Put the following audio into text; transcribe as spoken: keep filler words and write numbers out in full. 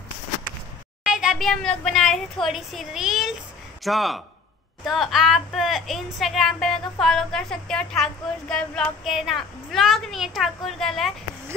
अभी हम लोग बना रहे थे थोड़ी सी रील्स। अच्छा। तो आप इंस्टाग्राम पे मेरे को फॉलो कर सकते हो, ठाकुर गर्ल व्लॉग के नाम, व्लॉग नहीं है, ठाकुर गर्ल है।